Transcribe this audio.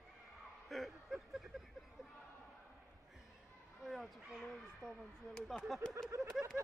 Pa ja ću poludit s tobom cijeli dan.